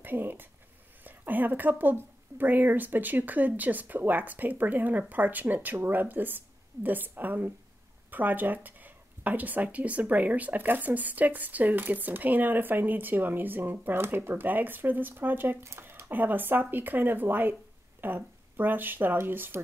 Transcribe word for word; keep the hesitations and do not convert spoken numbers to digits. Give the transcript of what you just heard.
Paint. I have a couple brayers, but you could just put wax paper down or parchment to rub this, this um, project. I just like to use the brayers. I've got some sticks to get some paint out if I need to. I'm using brown paper bags for this project. I have a soppy kind of light uh, brush that I'll use for